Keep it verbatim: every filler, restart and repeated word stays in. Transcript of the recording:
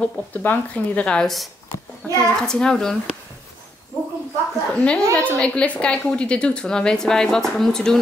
Hop op de bank ging hij eruit. Maar kijk, wat gaat hij nou doen? Moet ik hem pakken? Nee, laat hem. Ik wil even kijken hoe hij dit doet. Want dan weten wij wat we moeten doen.